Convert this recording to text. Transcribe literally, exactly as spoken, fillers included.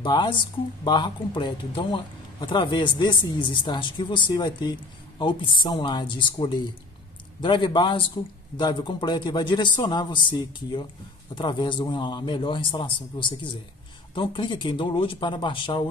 Básico barra completo. Então, através desse Easy Start aqui, você vai ter a opção lá de escolher driver básico, driver completo, e vai direcionar você aqui, ó, através de uma melhor instalação que você quiser. Então, clique aqui em download para baixar o